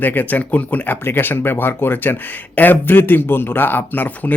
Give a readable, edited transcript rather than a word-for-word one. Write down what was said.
দেখেছেন, কোন কোন অ্যাপ্লিকেশন ব্যবহার করেছেন, এভরিথিং বন্ধুরা আপনার ফোনে।